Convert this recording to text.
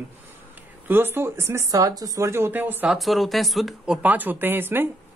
तो दोस्तों इसमें 7 स्वर जो होते हैं वो 7 स्वर होते हैं शुद्ध, और 5 होते हैं इसमें।